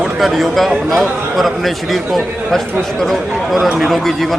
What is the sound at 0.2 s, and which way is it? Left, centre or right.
A man's voice, centre.